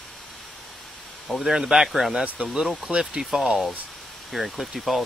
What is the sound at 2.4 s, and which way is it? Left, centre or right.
Speech, right.